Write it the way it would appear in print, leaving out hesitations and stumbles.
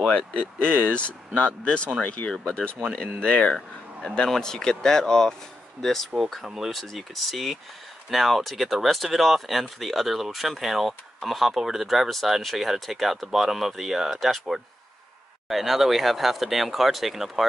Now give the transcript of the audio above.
What it is, not this one right here, but there's one in there. And then once you get that off, this will come loose, as you can see. Now, to get the rest of it off and for the other little trim panel, I'm gonna hop over to the driver's side and show you how to take out the bottom of the dashboard. Alright, now that we have half the damn car taken apart,